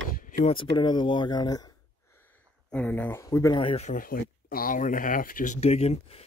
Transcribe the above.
He wants to put another log on it. I don't know. We've been out here for like an hour and a half just digging.